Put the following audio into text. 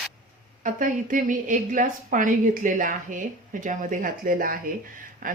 आता इथे मी एक ग्लास पाणी घेतलेलं आहे, ह्याच्यामध्ये घातलेलं आहे.